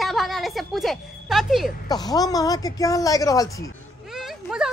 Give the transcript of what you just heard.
भऽ गेलै से पूछे कथी? तऽ हम अहाँके केहन लागि रहल छी? मुझे।